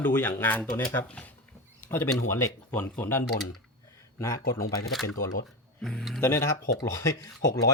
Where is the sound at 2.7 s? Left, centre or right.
Left.